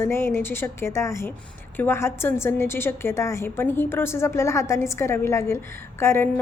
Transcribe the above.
येण्याची शक्यता आहे किंवा हात चणचणण्याची शक्यता आहे. पण ही प्रोसेस आपल्याला हातानेच करावी लागेल, कारण.